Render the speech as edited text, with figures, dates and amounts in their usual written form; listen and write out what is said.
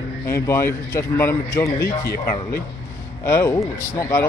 Owned by a gentleman by the name of John Leakey, apparently. Oh, it's not bad.